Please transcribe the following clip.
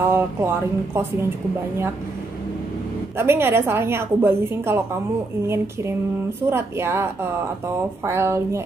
Keluarin cost yang cukup banyak. Tapi nggak ada salahnya aku bagisin kalau kamu ingin kirim surat ya, atau filenya.